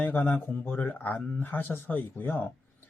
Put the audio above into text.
관한 공부를 안 하셔서이고요.